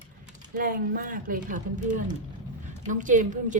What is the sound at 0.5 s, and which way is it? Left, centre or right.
A woman's voice, right.